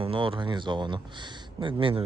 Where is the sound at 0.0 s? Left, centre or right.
Centre.